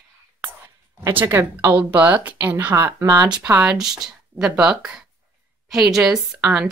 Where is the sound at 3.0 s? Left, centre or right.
Right.